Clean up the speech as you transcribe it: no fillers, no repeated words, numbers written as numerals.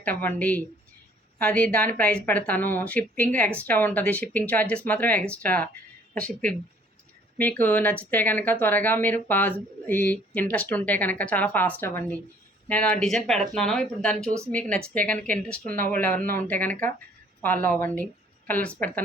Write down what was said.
అవ్వండి. అది దాని ప్రైస్ పెడతాను. షిప్పింగ్ ఎక్స్ట్రా ఉంటుంది. షిప్పింగ్ ఛార్జెస్ మాత్రం ఎక్స్ట్రా షిప్పింగ్. మీకు నచ్చితే కనుక త్వరగా మీరు ఈ ఇంట్రెస్ట్ ఉంటే కనుక చాలా ఫాస్ట్ అవ్వండి. నేను ఆ డిజైన్ పెడుతున్నాను ఇప్పుడు. దాన్ని చూసి మీకు నచ్చితే కనుక, ఇంట్రెస్ట్ ఉన్న వాళ్ళు ఎవరన్నా ఉంటే కనుక ఫాలో అవ్వండి. కలర్స్ పెడతాను.